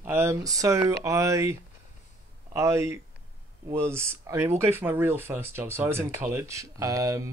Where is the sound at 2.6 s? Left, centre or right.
Centre.